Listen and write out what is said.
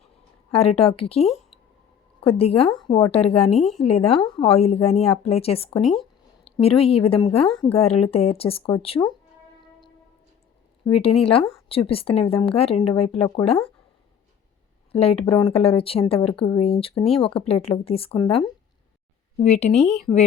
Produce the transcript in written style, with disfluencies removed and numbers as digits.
అరిటాకుకి కొద్దిగా వాటర్ కానీ లేదా ఆయిల్ కానీ అప్లై చేసుకుని మీరు ఈ విధంగా గారెలు తయారు చేసుకోవచ్చు. వీటిని ఇలా చూపిస్తున్న విధంగా రెండు వైపులా కూడా light brown colour వచ్చేంత వరకు వేయించుకుని ఒక ప్లేట్లోకి తీసుకుందాం. వీటిని.